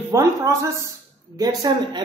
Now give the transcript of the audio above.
If one process gets an